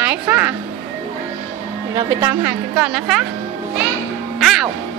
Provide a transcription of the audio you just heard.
ายค่ะ เดี๋ยวเราไปตามหากันก่อนนะคะ อ้าว